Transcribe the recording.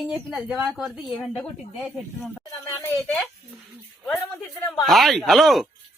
ఏం చెప్పింది అది జవాన్ కోరితే ఏ వెంట కొట్టిద్దే చెట్టు ఉంటుంది. అన్నయ్య అయితే వదిన ముందు తిడుతున్నాం. Hi, hello.